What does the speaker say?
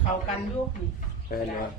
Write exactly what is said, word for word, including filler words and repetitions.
เข้ากันอยู่นี่ แม่นบ่